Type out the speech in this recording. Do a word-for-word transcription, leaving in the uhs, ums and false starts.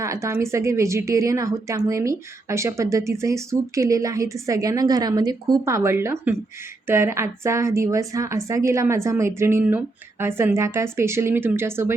आता आम्ही सगळे व्हेजिटेरियन आहोत, त्यामुळे मी अशा पद्धतीचं हे सूप केलेलं आहे. तर सगळ्यांना घरामध्ये खूप आवडलं. तर आजचा दिवस हा असा गेला माझा मैत्रिणींनो. संध्याकाळ स्पेशली मी तुमच्यासोबत.